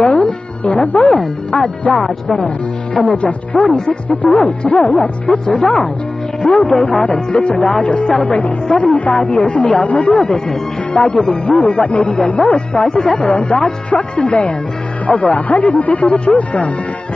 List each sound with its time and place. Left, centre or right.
0.0 s speech: left
1.6 s speech: left